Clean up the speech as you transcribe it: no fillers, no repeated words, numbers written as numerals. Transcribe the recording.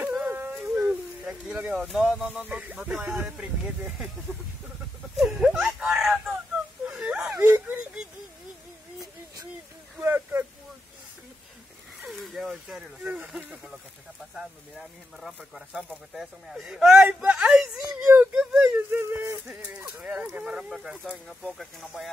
Tranquilo, viejo. No te vayas a deprimir, viejo. Ay, corre. Viejo, en serio, lo siento mucho por lo que te está pasando. Mira, a mí me rompe el corazón porque ustedes son mis amigos. Ay, sí, viejo, qué feo se ve. Sí, tuviera que me rompe el corazón y no puedo creer que no vaya.